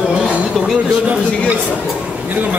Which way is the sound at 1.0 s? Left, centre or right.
Right.